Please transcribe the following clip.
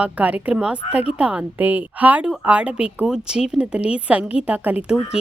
ಕಾರ್ಯಕ್ರಮ ಸ್ಥಗಿತ ಅಂತೆ. ಹಾಡು ಆಡಬೇಕು, ಜೀವನದಲ್ಲಿ ಸಂಗೀತ ಕಲಿತು.